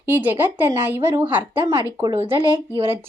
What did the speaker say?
ಈ ಜಗತ್ತನ್ನು ಇವರು ಅರ್ಥ ಮಾಡಿಕೊಳ್ಳುವುದರಲ್ಲೇ ಇವರ.